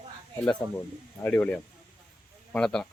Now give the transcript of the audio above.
എല്ലാ സംഭവമുണ്ട്. അടിപൊളിയാണ് മണത്തണ.